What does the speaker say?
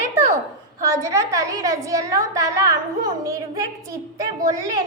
তো? হযরত আলী রাদিয়াল্লাহু তাআলা আনহু নির্ভীক চিত্তে বললেন।